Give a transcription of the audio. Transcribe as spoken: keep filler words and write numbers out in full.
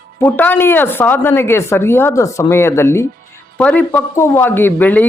ಪುಟಾಣಿಯ ಸಾಧನೆಗೆ ಸರಿಯಾದ ಸಮಯದಲ್ಲಿ ಪರಿಪಕ್ವವಾಗಿ ಬೆಳೆಯುವ.